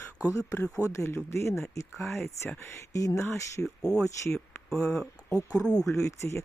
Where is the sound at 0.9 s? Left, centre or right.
Left.